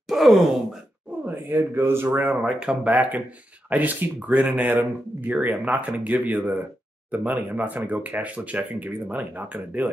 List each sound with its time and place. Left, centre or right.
0.1 s groan: centre
1.2 s speech: right
2.4 s speech: centre